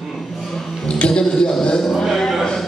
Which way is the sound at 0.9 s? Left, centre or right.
Left.